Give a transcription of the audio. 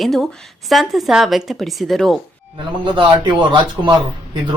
ಎಂದು ಸಂತಸ ವ್ಯಕ್ತಪಡಿಸಿದರು. ನೆಲಮಂಗಲದ RTO Rajkumar ಇದ್ರು.